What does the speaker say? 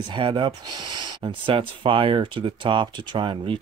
His head up and sets fire to the top to try and reach.